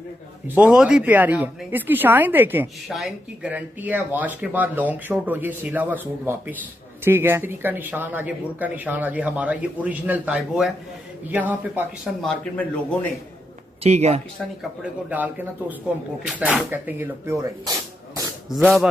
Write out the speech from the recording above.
बहुत ही प्यारी है। इसकी शाइन देखें, शाइन की गारंटी है। वॉश के बाद लॉन्ग शॉर्ट हो जाए, सिला हुआ सूट वापस। ठीक है। स्त्री का निशान आ जाए, बुर का निशान आ जाए। हमारा ये ओरिजिनल ताइबो है। यहाँ पे पाकिस्तान मार्केट में लोगों ने ठीक है पाकिस्तानी कपड़े को डाल के ना तो उसको इम्पोर्टेड ताइबो कहते हैं। ये लो प्योर है।